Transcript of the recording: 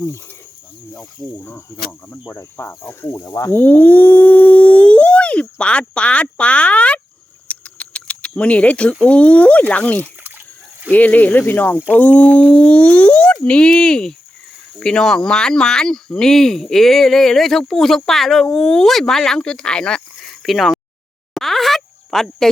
หลังนี้เอาปูเนาะพี่น้อง คันมันบ่ได้ปลาก็เอาปูแหละวะ โอ้ย ปาด ปาด ปาด มื้อนี้ได้ถือ โอ้ย หลังนี่ เอเล่เลยพี่น้อง ปูด นี่ พี่น้อง หมาน หมาน นี่ เอเล่เลย ทั้งปูทั้งปลาเลย โอ้ย มาหลังสุดท้ายเนาะ พี่น้อง ปาด ปาด ใจ